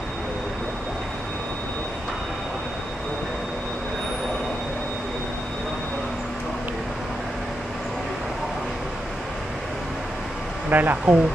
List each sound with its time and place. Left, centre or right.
10.7 s speech: right